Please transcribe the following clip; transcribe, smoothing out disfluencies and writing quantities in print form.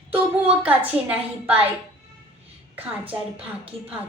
তবুও কাছে নাহি পাই। খাঁচার ফাঁকে ফাঁকে।